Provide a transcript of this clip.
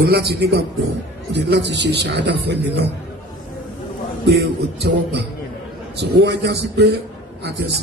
O ní láti nígbàgbọ́, o ní láti ṣe ṣàádà fún ẹ̀mí náà pé o tẹ́wọ́ gbà. So ó wá já sí pé àtẹ̀sìn.